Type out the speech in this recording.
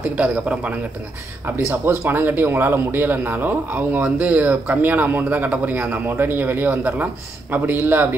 கற்றுக்கிட்டு அதுக்கப்புறம் பணம் கட்டுங்க. அப்படி சப்போஸ் பணம் கட்டி உங்களால் முடியலைன்னாலும் அவங்க வந்து கம்மியான அமௌண்ட்டு தான் கட்ட போகிறீங்க. அந்த அமௌண்ட்டை நீங்கள் வெளியே வந்துடலாம். அப்படி இல்லை.